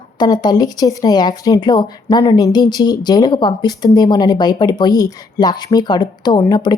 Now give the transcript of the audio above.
తన తల్లికి చేసిన యాక్సిడెంట్లో నన్ను నిందించి జైలుకు పంపిస్తుందేమోనని భయపడిపోయి లక్ష్మి కడుపుతో ఉన్నప్పుడు.